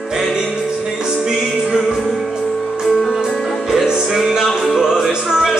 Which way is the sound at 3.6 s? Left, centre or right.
Centre.